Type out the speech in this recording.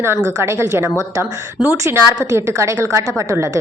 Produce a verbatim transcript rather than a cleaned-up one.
நான்கு கடைகள் என மொத்தம் நூற்றி நாற்பத்தி எட்டு கடைகள் கட்டப்பட்டுள்ளது.